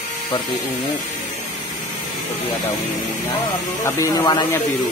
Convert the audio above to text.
Seperti ungu, seperti ada ungunya, tapi ini warnanya biru.